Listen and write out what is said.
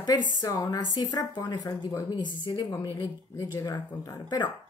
Persona si frappone fra di voi, quindi se siete uomini leggetelo al contrario. Però.